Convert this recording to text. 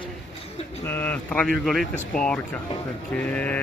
Tra virgolette sporca, perché